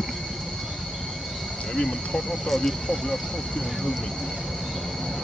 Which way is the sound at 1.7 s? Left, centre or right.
Centre.